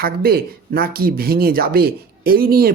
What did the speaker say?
থাকবে নাকি ভেঙে যাবে, এই নিয়ে।